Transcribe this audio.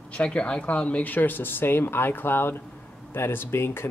Check your iCloud, make sure it's the same iCloud that is being